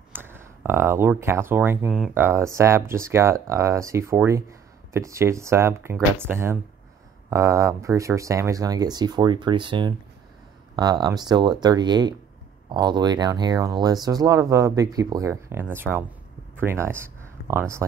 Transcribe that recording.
Lord Castle ranking, Sab just got C40, 50 Shades of Sab. Congrats to him. I'm pretty sure Sammy's going to get C40 pretty soon. I'm still at 38, all the way down here on the list. There's a lot of big people here in this realm. Pretty nice, honestly.